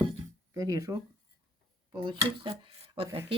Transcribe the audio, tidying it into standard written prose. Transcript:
пиріжок. Получився отакий.